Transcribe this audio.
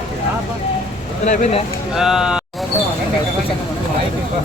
అయిపోయిందా?